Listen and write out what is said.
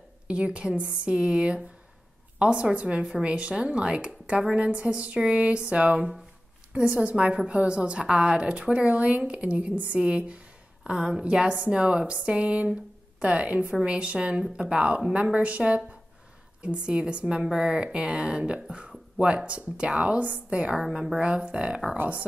You can see all sorts of information like governance history. So this was my proposal to add a Twitter link, and you can see yes, no, abstain, the information about membership. You can see this member and what DAOs they are a member of that are also